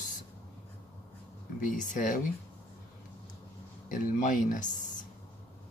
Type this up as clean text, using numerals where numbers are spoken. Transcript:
بيساوي ال minus.